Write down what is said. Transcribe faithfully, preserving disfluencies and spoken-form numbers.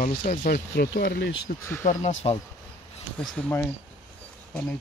Lăsat, fac trotuarele și se toarnă asfalt. Este mai.